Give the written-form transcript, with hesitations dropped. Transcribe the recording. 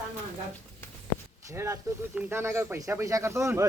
હેડ, આજ તો તું ચિંતા ના કર, પૈસા પૈસા કરતો ને.